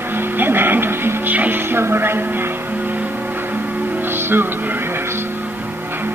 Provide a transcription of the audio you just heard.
Them handles is chased silver, ain't they? Silver, yes.